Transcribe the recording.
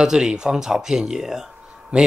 到这里荒草遍野啊，没。